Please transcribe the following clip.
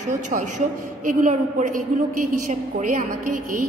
600 এগুলোর উপর এগুলোকে হিসাব করে আমাকে এই